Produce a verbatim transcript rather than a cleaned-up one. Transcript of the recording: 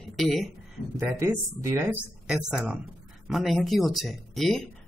A that is derives epsilon. মানে এখানে কি হচ্ছে? এ।